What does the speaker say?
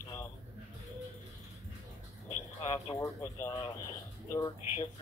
I have to work with third shift.